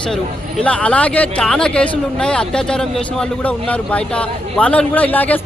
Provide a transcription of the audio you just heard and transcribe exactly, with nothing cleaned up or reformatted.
ఇలా అలాగే చాలా కేసులు ఉన్నాయి. అత్యాచారం చేసిన వాళ్ళు కూడా ఉన్నారు బయట. వాళ్ళని కూడా ఇలాగే.